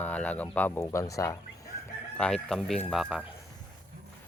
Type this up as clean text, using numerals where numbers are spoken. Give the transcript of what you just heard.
Alagang pabo, gansa, kahit kambing, baka.